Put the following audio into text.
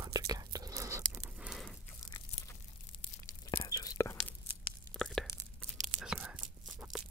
Bunch of cactuses. And it's just, I don't, look at that. Isn't that?